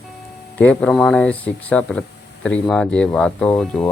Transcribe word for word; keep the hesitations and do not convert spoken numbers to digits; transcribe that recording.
તે પ્રમાણે શિક્ષાપત્રીમાં જે વાતો જોવા.